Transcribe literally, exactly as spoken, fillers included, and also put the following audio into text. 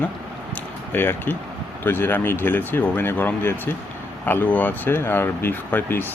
না, এই আর কি। তো যেটা আমি ঢেলেছি, ওভেনে গরম দিয়েছি, আলুও আছে আর বিফ কয় পিস।